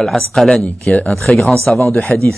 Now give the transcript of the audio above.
al-Asqalani, qui est un très grand savant de hadith.